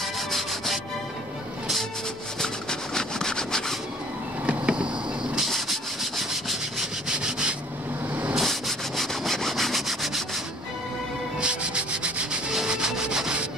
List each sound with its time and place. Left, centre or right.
0.0 s rub: centre
2.4 s rub: centre
4.5 s a sound: right
5.4 s rub: centre
7.2 s rub: centre
8.1 s a sound: right
8.4 s rub: centre
11.3 s rub: right